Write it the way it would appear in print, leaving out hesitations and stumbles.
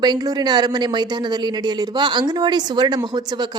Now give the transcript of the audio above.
ಬೆಂಗಳೂರಿನ ಅರಮನೆ ಮೈದಾನದಲ್ಲಿ ನಡೆಯಲಿರುವ ಅಂಗನವಾಡಿ ಸುವರ್ಣ ಮಹೋತ್ಸವ.